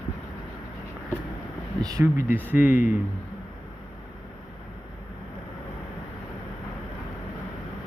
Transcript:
It should be the same.